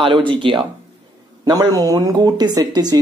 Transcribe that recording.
ആലോചിക്കുക, നമ്മൾ മുൻകൂട്ടി സെറ്റ്.